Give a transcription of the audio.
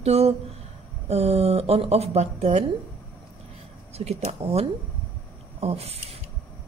Tu on off button. So kita on, off.